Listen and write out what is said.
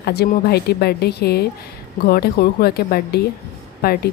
আজি মোৰ ভাইটিৰ বাৰ্থডে, সেয়ে ঘৰতে সৰু সুৰাকৈ বাৰ্থডে পাৰ্টি।